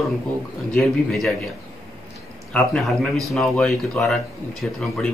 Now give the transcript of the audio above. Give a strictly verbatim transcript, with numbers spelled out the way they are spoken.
उनको जेल भी भेजा गया। आपने हाल में भी सुना होगा एक इतवारा क्षेत्र में बड़ी।